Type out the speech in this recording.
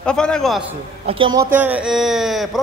Vai fazer um negócio. Aqui a moto é